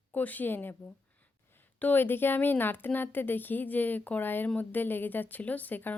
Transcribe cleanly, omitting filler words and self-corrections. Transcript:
কষিয়ে নেব। তো এদিকে আমি নাড়তে নাড়তে দেখি যে কড়াইয়ের মধ্যে লেগে যাচ্ছিলো, সে কারণে।